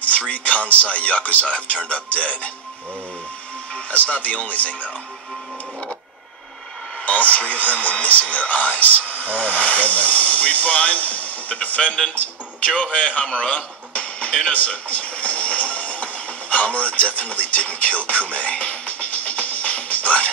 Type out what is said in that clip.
Three Kansai Yakuza have turned up dead. Whoa. That's not the only thing, though. All three of them were missing their eyes. Oh my goodness. We find the defendant, Kyohei Hamura, innocent. Hamura definitely didn't kill Kume. But